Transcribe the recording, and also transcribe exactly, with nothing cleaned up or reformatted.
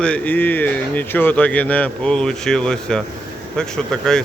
І нічого так і не вийшло. Так що така.